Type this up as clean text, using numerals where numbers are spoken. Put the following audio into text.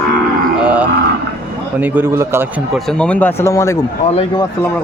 উনি গরুগুলো কালেকশন করছেন। মমিন ভাই, আসসালামু আলাইকুম। ওয়ালাইকুম আসসালাম।